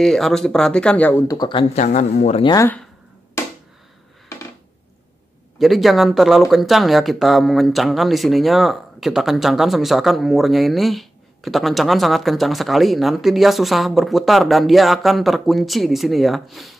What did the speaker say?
Harus diperhatikan ya untuk kekencangan murnya. Jadi jangan terlalu kencang ya, kita mengencangkan di sininya, kita kencangkan misalkan murnya ini kita kencangkan sangat kencang sekali, nanti dia susah berputar dan dia akan terkunci di sini ya.